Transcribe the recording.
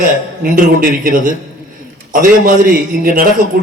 நின்று கொண்டிருக்கிறது. அதே மாதிரி இங்கு நடக்கக்கூடிய